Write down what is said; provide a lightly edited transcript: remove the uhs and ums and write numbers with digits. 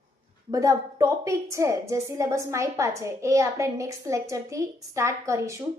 બધા ટોપિક છે જે સિલેબસમાં આપ્યા છે એ આપણે નેક્સ્ટ લેક્ચરથી સ્ટાર્ટ કરીશું.